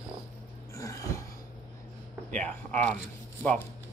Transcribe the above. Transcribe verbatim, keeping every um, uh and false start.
Yeah, um, well,